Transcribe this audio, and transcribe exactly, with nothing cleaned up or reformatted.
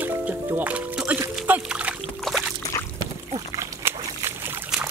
ជាប់ជាប់អីកុយ។